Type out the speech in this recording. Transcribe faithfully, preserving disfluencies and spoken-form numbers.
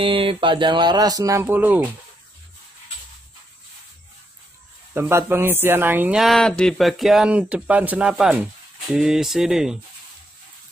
Panjang laras enam puluh. Tempat pengisian anginnya di bagian depan senapan di sini.